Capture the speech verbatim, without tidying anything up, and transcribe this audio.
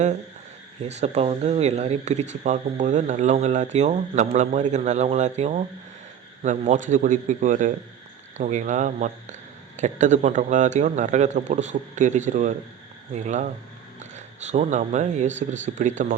ஏசப்பா வந்து எல்லாரையும் பிரித்து பார்க்கும்போது நல்லவங்க எல்லாத்தையும், நம்மளை மாதிரி இருக்கிற நல்லவங்க எல்லாத்தையும் நம்ம மோட்சத்துக்கு கூட்டிகிட்டு போய்க்குவார். ஓகேங்களா? மத் கெட்டது பண்ணுறவங்க எல்லாத்தையும் நரகத்தில் போட்டு சுட்டு எரிச்சிருவார். ஓகேங்களா? ஸோ நாம் இயேசு கிறிஸ்து பிடித்த.